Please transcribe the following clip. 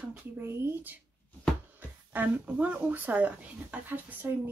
Chunky read. One also I've had for so many.